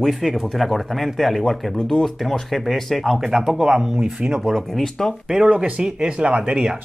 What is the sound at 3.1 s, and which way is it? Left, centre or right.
Speech, centre.